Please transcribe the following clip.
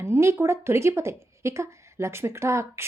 అన్నీ కూడా తొలగిపోతాయి. ఇక లక్ష్మీ కటాక్ష.